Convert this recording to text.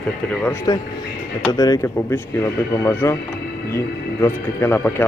Keturi varžtai. Ir tada reikia po biškį labai pamažu jį juos kiekvieną pakelt.